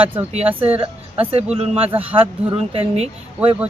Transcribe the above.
वाचवती असे असे बोलून माझा हात धरून त्यांनी वैभव.